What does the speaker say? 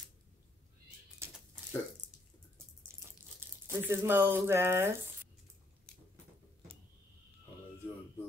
This is Moses.